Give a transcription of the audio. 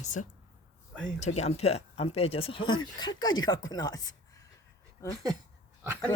아이고. 저기 안 빼져서 칼까지 갖고 나왔어. 아니.